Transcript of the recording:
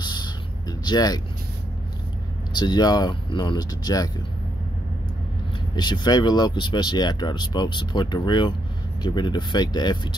The Jack. To y'all known as the Jacker. It's your favorite local, especially after I spoke. Support the real. Get rid of the fake, the Effie.